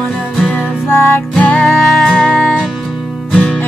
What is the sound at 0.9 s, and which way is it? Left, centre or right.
Music, left.